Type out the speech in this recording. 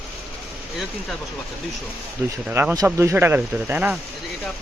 এটা 3-4 বছর বাচ্চা, 200। 200 টাকা। এখন সব 200 টাকার ভিতরে, তাই না? এটা।